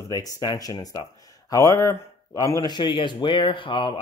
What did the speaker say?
Of the expansion and stuff. However, I'm going to show you guys where.